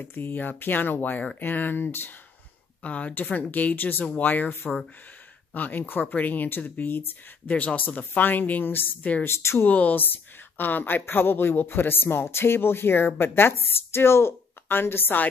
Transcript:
The piano wire and different gauges of wire for incorporating into the beads. There's also the findings, there's tools. I probably will put a small table here, but that's still undecided.